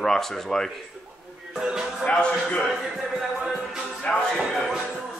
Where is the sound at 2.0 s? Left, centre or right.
Centre.